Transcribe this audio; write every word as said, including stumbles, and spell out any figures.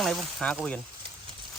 ไหนผมหาก็บ่เห็น